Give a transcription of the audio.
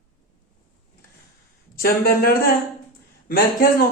Çemberlerde merkez